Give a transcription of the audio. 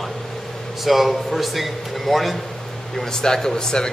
So first thing in the morning, you want to stack up with 7